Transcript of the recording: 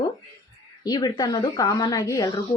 ಈ ವಿಡ್ತ್ ಅನ್ನೋದು ಕಾಮನ್ ಆಗಿ ಎಲ್ರಿಗೂ.